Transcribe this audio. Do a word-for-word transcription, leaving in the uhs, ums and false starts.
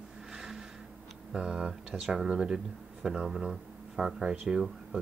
Uh, Test Drive Unlimited, phenomenal. Far Cry two,